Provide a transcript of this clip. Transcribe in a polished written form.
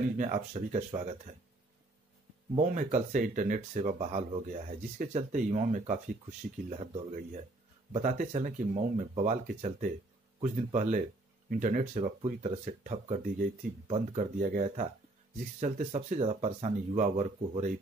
News में आप सभी का स्वागत है। मऊ में कल से इंटरनेट सेवा बहाल हो गया है, जिसके चलते युवाओं में काफी खुशी की लहर दौड़ गई है। बताते चलें कि मऊ में बवाल के चलते कुछ दिन पहले इंटरनेट सेवा पूरी तरह से ठप कर दी गई थी, बंद कर दिया गया था, जिसके चलते सबसे ज्यादा परेशानी युवा वर्ग को हो रही।